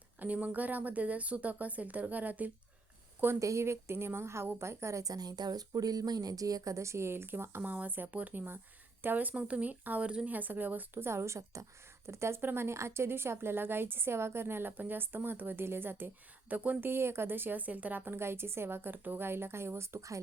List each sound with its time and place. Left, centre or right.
0.2 s a woman's voice: centre
3.4 s a woman's voice: right